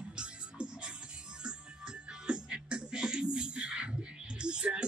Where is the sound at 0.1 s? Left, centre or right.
Centre.